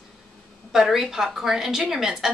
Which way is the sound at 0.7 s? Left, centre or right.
Centre.